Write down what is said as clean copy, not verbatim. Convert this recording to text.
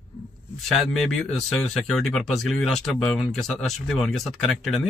शायद may be security purpose के लिए राष्ट्रपति भवन के साथ कनेक्टेड है।